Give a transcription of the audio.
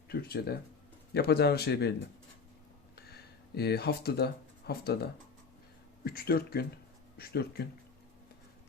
Türkçe'de yapacağınız şey belli. Haftada 3-4 gün 3-4 gün.